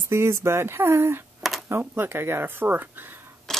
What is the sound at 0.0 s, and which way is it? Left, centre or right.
Speech, right.